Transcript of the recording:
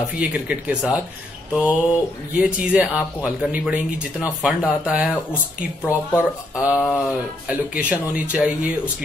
है क्रिकेट के साथ। तो ये चीज़ें आपको हल करनी पड़ेंगी। जितना फंड आता है उसकी प्रॉपर एलोकेशन होनी चाहिए, उसकी।